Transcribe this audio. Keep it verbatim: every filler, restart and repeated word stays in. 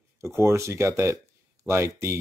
Of course, you got that, like the